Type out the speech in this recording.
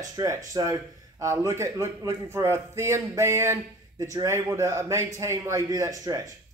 Stretch. So looking for a thin band that you're able to maintain while you do that stretch.